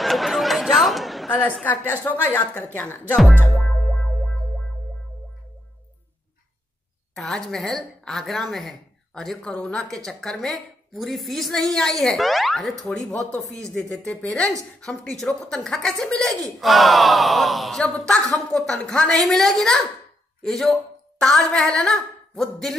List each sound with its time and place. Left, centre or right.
0.0 s chatter: centre
1.6 s a woman's voice: left
7.2 s a woman's voice: centre